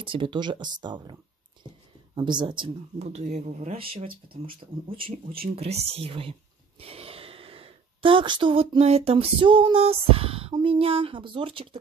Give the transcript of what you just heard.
Себе тоже оставлю. Обязательно буду я его выращивать, потому что он очень-очень красивый. Так что вот на этом все у нас. У меня обзорчик.